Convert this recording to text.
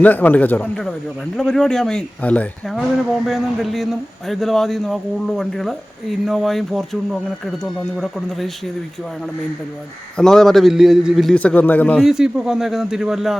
പിന്നെ വണ്ടി കച്ചവടം. വണ്ടിയുടെ പരിപാടിയാണ് മെയിൻ. അല്ലേ? ഞങ്ങൾ പിന്നെ ബോംബെയിൽ നിന്നും ഡൽഹിയിൽ നിന്നും ഹൈദരാബാദിൽ നിന്നും ആ കൂടുതൽ വണ്ടികൾ ഈ ഇന്നോവയും ഫോർച്യൂണും അങ്ങനെയൊക്കെ എടുത്തുകൊണ്ട് വന്ന് ഇവിടെ കൊണ്ടുവന്ന് രജിസ്റ്റർ ചെയ്ത് വിൽക്കുക ഞങ്ങളുടെ മെയിൻ പരിപാടി. എന്നാ മറ്റേ വില്ലീസൊക്കെ വന്നേക്കുന്നത്? വില്ലീസ് ഇപ്പോൾ വന്നേക്കുന്നത് തിരുവല്ല,